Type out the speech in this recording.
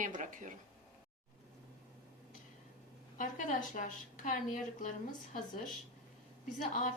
Bırakıyorum. Arkadaşlar, karnıyarıklarımız hazır. Bize afiyet.